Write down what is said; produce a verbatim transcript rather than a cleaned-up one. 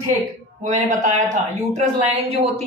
Thick, वो मैंने बताया था। यूट्रस लाइनिंग जो होती।